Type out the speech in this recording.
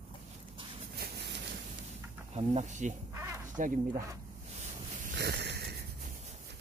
밤낚시 시작입니다.